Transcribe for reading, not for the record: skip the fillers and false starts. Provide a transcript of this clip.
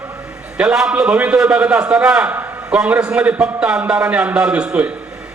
त्याला आपलं भवितव्य बघत असताना काँग्रेसमध्ये फक्त अंधार आणि अंधार दिसतोय.